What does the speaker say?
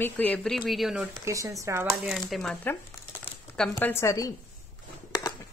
మీకు every video notifications రావాలి అంటే మాత్రం కంపల్సరీ.